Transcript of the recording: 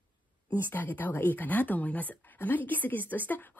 にしてあげた方がいいかなと思います。あまりギスギスとした